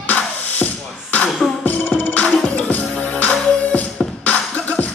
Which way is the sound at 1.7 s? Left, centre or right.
Left.